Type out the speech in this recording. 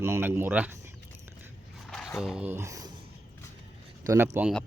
Nung nagmura. So ito na po ang.